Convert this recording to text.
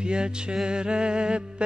Piacerebbe.